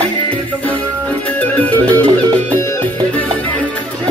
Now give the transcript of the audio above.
(no speech)